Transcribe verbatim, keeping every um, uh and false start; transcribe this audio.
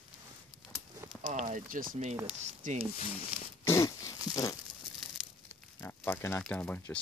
Oh, it just made a stinky. Ah, fuck, I knocked down a bunch of